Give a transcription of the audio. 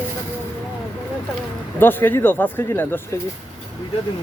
10 KG দাও, 5 KG না, 10 KG.